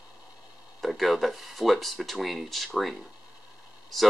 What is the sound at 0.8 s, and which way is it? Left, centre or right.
Speech, centre.